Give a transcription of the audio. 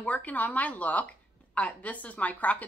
Working on my look. This is my Crockett.